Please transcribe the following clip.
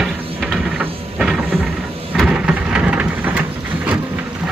(no speech)